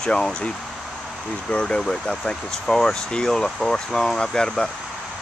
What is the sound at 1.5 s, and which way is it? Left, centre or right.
Speech, left.